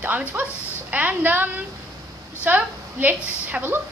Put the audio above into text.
Diamonds and so let's have a look.